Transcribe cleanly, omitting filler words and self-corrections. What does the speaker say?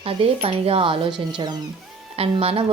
అదే పనిగా ఆలోచించడం అండ్ మన.